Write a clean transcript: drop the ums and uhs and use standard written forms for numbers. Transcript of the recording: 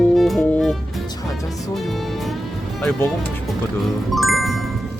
찾았어요. 아니, 먹어보고 싶었거든.